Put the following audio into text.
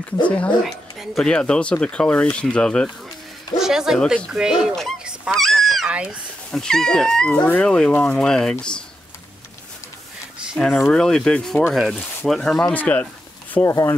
Can say hi. But yeah, those are the colorations of it. She has the gray spots on her eyes. And she's got really long legs and a really big forehead. What her mom's got four horns.